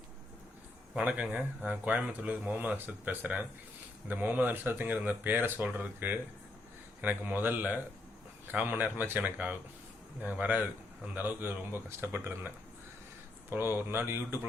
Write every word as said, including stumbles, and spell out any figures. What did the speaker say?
வணக்கங்க, நான் கோயம்புத்தூர்லேருந்து முகமது அர்ஷத் பேசுகிறேன். இந்த முகமது அர்ஷத்துங்கிற இந்த பேரை சொல்கிறதுக்கு எனக்கு முதல்ல கால் மணி நேரமாச்சு எனக்கு ஆகும், எனக்கு வராது. அந்த அளவுக்கு ரொம்ப கஷ்டப்பட்டுருந்தேன். அப்புறம் ஒரு நாள் யூடியூப்பில்.